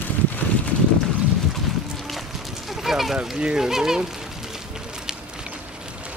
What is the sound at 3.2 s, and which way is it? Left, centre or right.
Speech, centre.